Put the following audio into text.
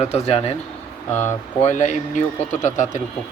তো জানেন কয়লা এমনিও কতটা দাঁতের উপকার।